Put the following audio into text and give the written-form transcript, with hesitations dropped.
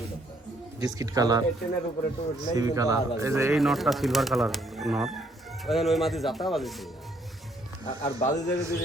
Biscuit colour, semi colour. এই যে এই নটটা সিলভার কালার নর। ওই মাটি যাতা বাজেছে আর বাজে।